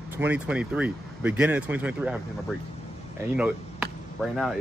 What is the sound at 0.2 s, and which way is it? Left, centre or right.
Speech, centre.